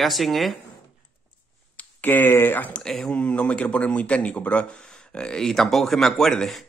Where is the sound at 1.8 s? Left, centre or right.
Left.